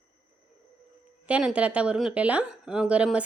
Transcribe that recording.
त्यानंतर आता वरून आपल्याला गरम मसाला.